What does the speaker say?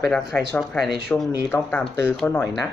ไปรักใครชอบใครในช่วงนี้ต้องตามตื้อเขาหน่อยนะ